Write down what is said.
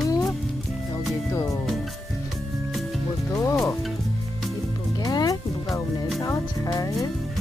여기도 모두 이쁘게 무가온에서 잘.